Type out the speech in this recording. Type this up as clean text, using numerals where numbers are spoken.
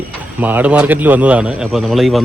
മാട് മാർക്കറ്റിൽ വന്നതാണ്. അപ്പോൾ നമ്മൾ ഈ